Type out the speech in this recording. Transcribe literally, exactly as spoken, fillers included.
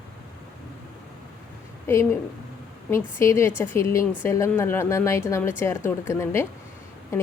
ഈ മിക്സ് ചെയ്ത് വെച്ച ഫില്ലിങ്സ് എല്ലാം നല്ല നന്നായിട്ട് നമ്മൾ ചേർത്ത് കൊടുക്കുന്നുണ്ട്.